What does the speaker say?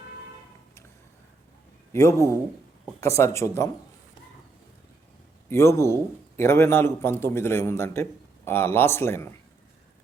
యోబు ఒక్కసారి చూద్దాం. యోబు 24:19లో ఏముందంటే, ఆ లాస్ట్ లైన్.